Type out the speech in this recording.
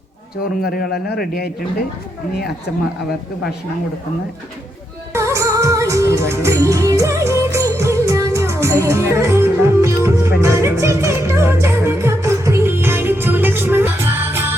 ചോറും കറികളെല്ലാം റെഡി ആയിട്ടുണ്ട്. ഇനി അച്ഛമ്മ അവർക്ക് ഭക്ഷണം കൊടുക്കുന്ന പരിപാടി. വൈകുന്നേരം ഇവിടെ കുറച്ച് പരിപാടികളുണ്ട്.